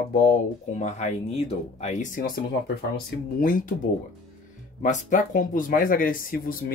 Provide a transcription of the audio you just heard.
Ball, com uma High Needle, aí sim nós temos uma performance muito boa. Mas para combos mais agressivos.